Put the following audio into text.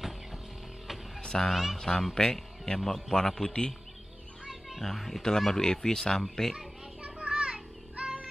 Sampai yang warna putih. Nah, itulah madu Evi sampai.